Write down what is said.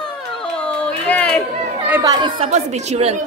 Oh, yay! Hey, but it's supposed to be children.